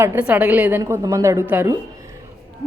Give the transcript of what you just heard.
Address అడగలేదని కొంతమంది అడుగుతారు.